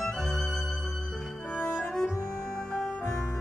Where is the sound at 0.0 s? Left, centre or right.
Centre.